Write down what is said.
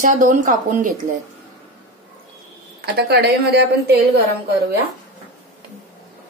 दोन कापून घेतले. आता कढईमध्ये आपण तेल गरम करूया.